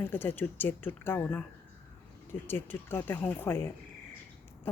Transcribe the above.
มันก็จะจุด7จุด9เนาะ จุด7จุด9แต่ของข่อยอะ